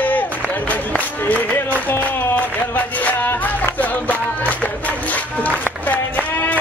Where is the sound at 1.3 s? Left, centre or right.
Left.